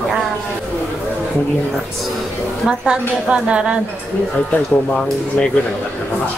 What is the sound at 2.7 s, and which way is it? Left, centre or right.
A woman's voice, centre.